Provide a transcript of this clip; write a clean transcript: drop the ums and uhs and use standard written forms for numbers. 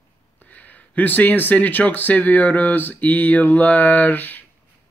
Hüseyin, seni çok seviyoruz. İyi yıllar.